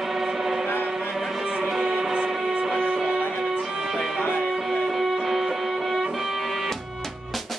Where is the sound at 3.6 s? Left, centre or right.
Centre.